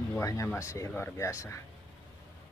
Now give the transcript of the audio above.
Buahnya masih luar biasa.